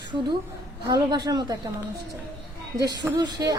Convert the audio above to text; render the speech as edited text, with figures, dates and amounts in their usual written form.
শুধু ভালোবাসার মতো একটা মানুষ চাই, যে শুধু সে।